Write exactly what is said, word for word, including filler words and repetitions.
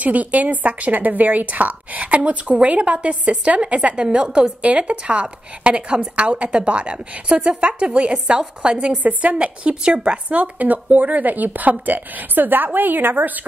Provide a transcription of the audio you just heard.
To the in section at the very top. And what's great about this system is that the milk goes in at the top and it comes out at the bottom. So it's effectively a self-cleansing system that keeps your breast milk in the order that you pumped it. So that way you're never